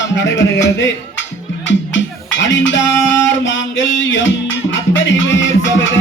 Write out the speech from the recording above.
நடைபெறுகிறது. அணிந்தார் மாங்கல்யம் அத்தனை பேர்.